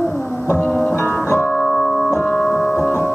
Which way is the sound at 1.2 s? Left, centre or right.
Left.